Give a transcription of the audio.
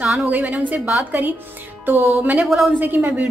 हो गई। मैंने उनसे बात करी तो मैंने बोला उनसे कि मैं